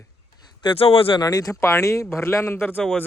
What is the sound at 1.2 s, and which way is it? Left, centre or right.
Speech, left.